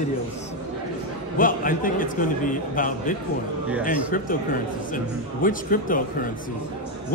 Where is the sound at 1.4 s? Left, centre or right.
Left.